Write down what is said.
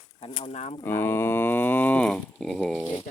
คันเอาน้ำ อ๋อ โอ้โห